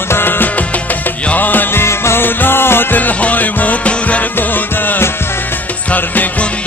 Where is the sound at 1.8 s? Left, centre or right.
Left.